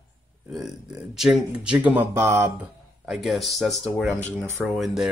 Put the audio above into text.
Jigamabob, I guess that's the word I'm just going to throw in there.